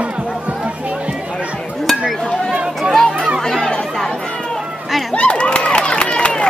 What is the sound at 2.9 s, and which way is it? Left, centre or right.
Chatter, centre.